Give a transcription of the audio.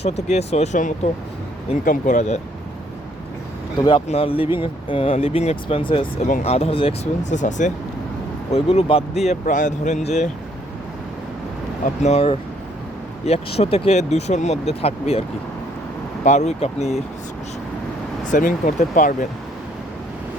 থেকে 600-র মতো ইনকাম করা যায়। তবে আপনার লিভিং এক্সপেন্সেস এবং আদার যে এক্সপেন্সেস আছে, ওইগুলো বাদ দিয়ে প্রায় ধরেন যে আপনার 100 থেকে 200-র মধ্যে থাকবে আর কি, পার উইক আপনি সেভিং করতে পারবেন।